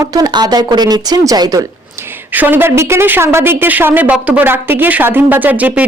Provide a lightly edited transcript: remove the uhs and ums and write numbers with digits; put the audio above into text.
সমর্থন আদায় করে নিচ্ছেন জাইদুল। শনিবার বিকেলে সাংবাদিকদের সামনে বক্তব্য রাখতে গিয়ে স্বাধীনবাজার জিপির